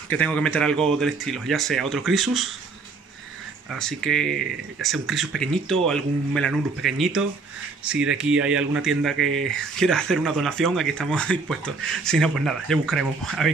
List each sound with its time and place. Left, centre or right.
0.1 s speech: centre
3.7 s speech: centre